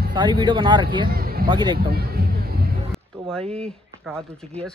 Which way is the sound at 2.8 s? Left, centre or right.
Centre.